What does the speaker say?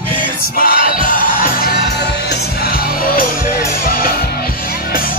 It's my life, it's now or never.